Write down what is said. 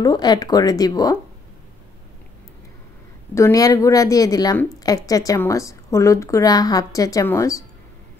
Add করে দিব। ধনিয়ার গুঁড়া দিয়ে দিলাম 1 চা চামচ, হলুদ গুঁড়া হাফ চা চামচ।